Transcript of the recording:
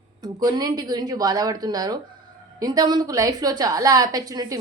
కొన్నింటి గురించి బాధపడుతున్నారు. ఇంతకుముందుకు లైఫ్లో చాలా ఆపర్చునిటీ.